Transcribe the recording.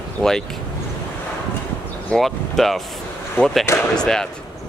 Like, what the hell is that?